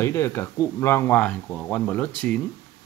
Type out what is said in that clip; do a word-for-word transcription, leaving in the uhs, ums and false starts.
Đây là cả cụm loa ngoài của OnePlus chín.